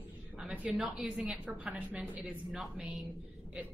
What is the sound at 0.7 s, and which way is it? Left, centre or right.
A woman's voice, centre.